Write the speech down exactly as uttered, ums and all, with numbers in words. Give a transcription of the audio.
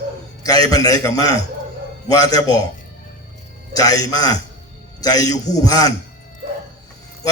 ไกลปันไหนกับมา ว่าแต่บอก ใจมา ใจอยู่ผู้พ่าน